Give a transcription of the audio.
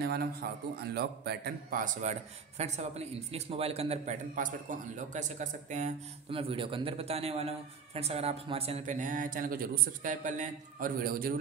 वाला हूँ how to unlock pattern password. Friends, आप अपने इन्फिनिक्स मोबाइल के अंदर पैटर्न पासवर्ड को अनलॉक कैसे कर सकते हैं तो मैं वीडियो के अंदर बताने वाला हूँ। फ्रेंड्स, अगर आप हमारे चैनल पर नए आए चैनल को जरूर सब्सक्राइब कर लें और वीडियो को जरूर।